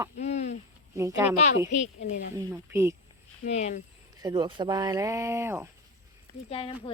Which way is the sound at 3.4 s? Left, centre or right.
Left.